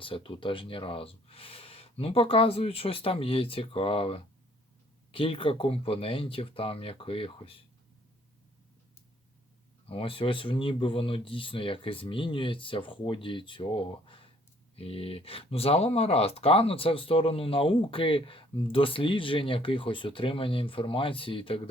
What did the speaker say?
Тут аж ні разу. Ну, показують, щось там є цікаве. Кілька компонентів там якихось. Ось ніби воно дійсно як і змінюється в ході цього. І, ну, загалом гаразд. Кано це в сторону науки, досліджень якихось, отримання інформації і так.